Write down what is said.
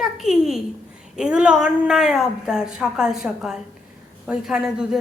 কি? এগুলো অন্যায় আবদার সকাল সকাল। ওইখানে দুধের।